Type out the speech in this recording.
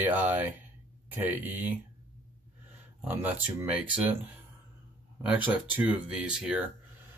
Aike. That's who makes it. I actually have two of these here.